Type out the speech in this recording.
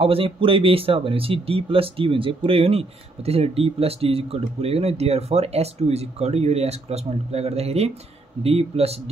अब चाहिँ पुरै बेस छ भनेपछि D plus D भने चाहिँ पुरै हो नि। त्यसैले D plus D is equal to पुरै हो नि। Therefore S2 is equal to यो यहाँ क्रस मल्टिप्लाई गर्दाखेरि डी प्लस।